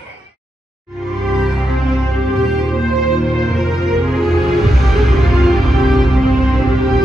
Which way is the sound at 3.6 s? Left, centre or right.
Centre.